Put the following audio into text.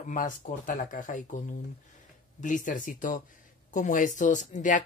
Más corta la caja y con un blistercito como estos de acá.